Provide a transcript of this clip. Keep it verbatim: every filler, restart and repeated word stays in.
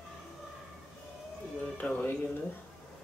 এবার এটা হয়ে গেলে।